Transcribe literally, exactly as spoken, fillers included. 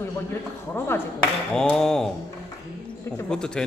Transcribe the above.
뭐 이렇게 걸어가지고 어, 어, 이렇게 그것도 되네.